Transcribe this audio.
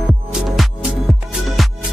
(no speech)